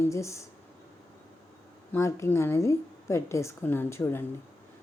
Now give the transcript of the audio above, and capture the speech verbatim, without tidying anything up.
Inches marking అనేది పెట్టేసుకున్నాను చూడండి.